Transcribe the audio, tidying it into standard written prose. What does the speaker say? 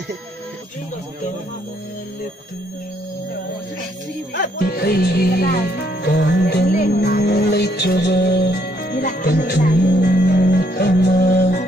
ꯑꯩꯒꯤ ꯄꯥꯟꯗꯝ ꯂꯩꯇ꯭ꯔꯕ ꯄꯟꯊꯨꯡ ꯑꯃ꯫